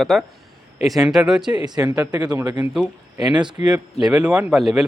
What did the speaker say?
এই সেন্টার রয়েছে, এই সেন্টার থেকে তোমরা কিন্তু NSQF level 1 বা লেভেল